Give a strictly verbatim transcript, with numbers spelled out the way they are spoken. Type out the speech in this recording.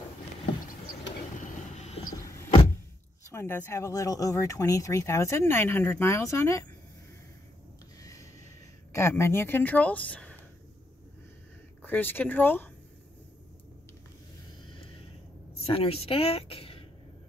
This one does have a little over twenty-three thousand nine hundred miles on it. Got menu controls, cruise control, center stack.